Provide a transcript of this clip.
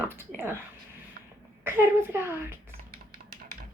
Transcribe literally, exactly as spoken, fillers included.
Yaptım ya. Kırmızı kart.